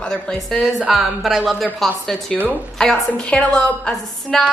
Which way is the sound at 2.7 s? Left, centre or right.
Centre.